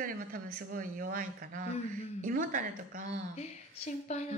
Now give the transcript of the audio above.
よりも多分すごい弱いから、胃もたれとか心配。